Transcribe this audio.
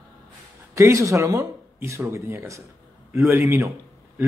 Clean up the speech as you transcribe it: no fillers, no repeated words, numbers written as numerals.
¿Qué hizo Salomón? Hizo lo que tenía que hacer. Lo eliminó.